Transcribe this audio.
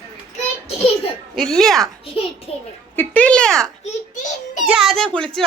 ഇല്ല, കിട്ടിയില്ല. ഇജ്ജ് ആദ്യം കുളിച്ച്.